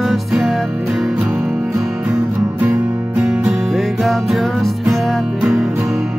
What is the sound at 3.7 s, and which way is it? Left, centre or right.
Music, centre.